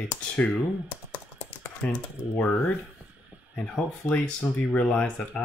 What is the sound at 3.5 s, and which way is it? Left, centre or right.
Speech, left.